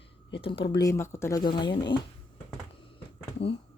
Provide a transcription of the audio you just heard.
Itong problema ko talaga ngayon eh.